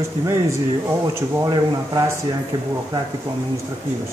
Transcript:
Questi mesi o ci vuole una prassi anche burocratico-amministrativa?